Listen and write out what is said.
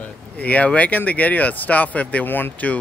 Yeah, where can they get your stuff if they want to